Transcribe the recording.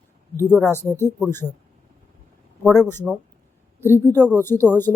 দুটো রাজনৈতিক পরিষদ। পরের প্রশ্ন, ত্রিপিটক রচিত হয়েছিল।